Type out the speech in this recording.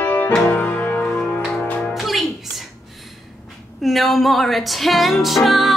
Please, no more attention.